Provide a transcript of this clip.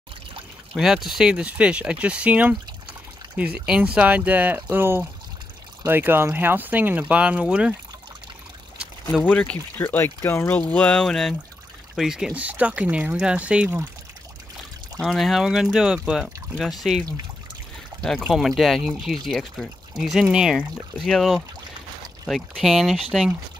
We have to save this fish. I just seen him. He's inside that little house thing in the bottom of the water. The water keeps going real low, but he's getting stuck in there. We got to save him. I don't know how we're going to do it, but we got to save him. I got to call my dad. He's the expert. He's in there. See that little tannish thing?